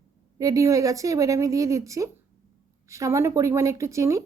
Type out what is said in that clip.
Ready হয়ে গেছে। এবার আমি দিয়ে দিচ্ছি সামান্য পরিমাণে একটু চিনি।